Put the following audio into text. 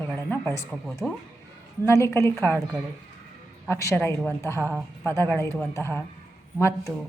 ಗಳನ್ನು ಬಳಸ್ಕೋಬೋದು. ನಲಿಕಲಿ ಕಾರ್ಡ್ಗಳು, ಅಕ್ಷರ ಇರುವಂತಹ, ಪದಗಳಿರುವಂತಹ ಮತ್ತು.